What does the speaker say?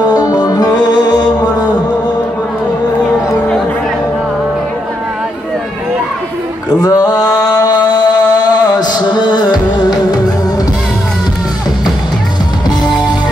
Che lasciano.